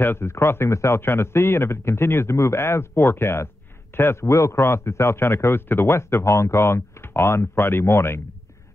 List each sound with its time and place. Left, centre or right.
0.0 s a man's voice: left